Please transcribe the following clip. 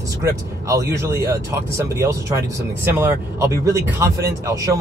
Script. I'll usually talk to somebody else who's trying to do something similar. I'll be really confident. I'll show